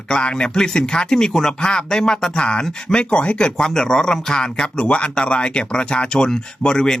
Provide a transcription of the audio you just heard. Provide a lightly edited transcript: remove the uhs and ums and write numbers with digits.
กลางเนี่ยผลิตสินค้าที่มีคุณภาพได้มาตรฐาน ไม่ก่อให้เกิดความเดือดร้อนรำคาญครับหรือว่าอันตรายแก่ประชาชนบริเวณ